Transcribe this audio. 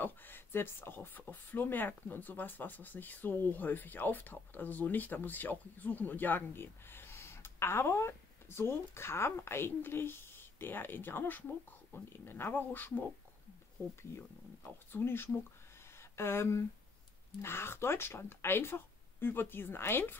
Auch selbst auch auf Flohmärkten und sowas, was nicht so häufig auftaucht. Also so nicht, da muss ich auch suchen und jagen gehen. Aber so kam eigentlich der Indianerschmuck und eben der Navajo-Schmuck, Hopi und auch Zuni-Schmuck nach Deutschland. Einfach über diesen Einfluss.